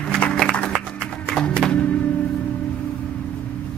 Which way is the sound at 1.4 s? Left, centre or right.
Centre.